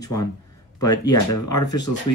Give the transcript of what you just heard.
one. But yeah, the artificial sweetener.